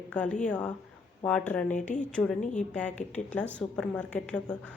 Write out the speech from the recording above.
ఎక్కాలి వాటర్ అనేటి. చూడండి, ఈ ప్యాకెట్ ఇట్లా సూపర్ మార్కెట్లో.